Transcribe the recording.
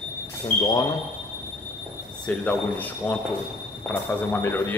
Com o dono, se ele dá algum desconto para fazer uma melhoria.